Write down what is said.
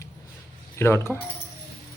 ఇక్కడ పట్టుకో.